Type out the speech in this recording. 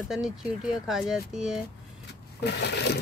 पता नहीं चींटियाँ खा जाती है कुछ।